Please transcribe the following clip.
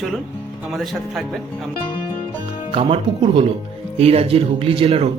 চলুন আমাদের সাথে থাকবেন। কামারপুকুর হলো এই রাজ্যের হুগলি জেলার।